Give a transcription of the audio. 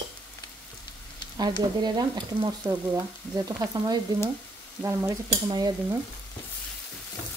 আর দিয়া দিলাম একটু মরচর গুঁড়া, যেহেতু কাঁচামরিচ দিমু, লাল মরিচ একটু কমাইয়া দিমু।